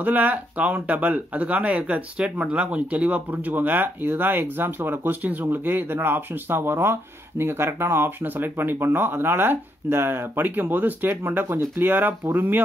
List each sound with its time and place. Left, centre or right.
0.0 s speech: right